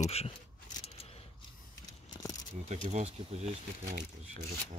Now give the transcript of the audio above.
Grubszy. No takie wąskie podzielić to się rozpala.